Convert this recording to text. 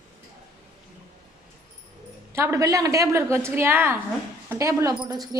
சாப்பிடு பெல்லு. அங்கே டேபிள் இருக்கு, வச்சுக்கிறியா? டேபிளில் போட்டு வச்சுக்கிறியா?